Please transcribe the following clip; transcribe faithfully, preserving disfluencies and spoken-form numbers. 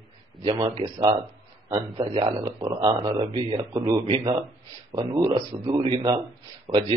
जमा के साथ। अंत जाल कुरान रबी कुलूबिना व नूर सुदूरिना। व।